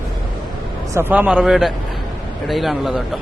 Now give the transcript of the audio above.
സഫ മർവയുടെ ഇടയിലാണുള്ളത് കേട്ടോ.